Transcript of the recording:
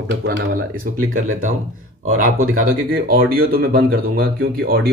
पुराना वाला, इसको क्लिक कर लेता हूँ और आपको दिखाता हूँ, क्योंकि ऑडियो तो मैं बंद कर दूंगा, क्योंकि ऑडियो।